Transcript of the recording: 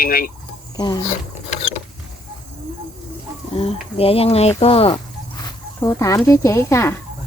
ไง ค่ะ เดี๋ยวยังไงก็ โทรถามเฉยๆค่ะ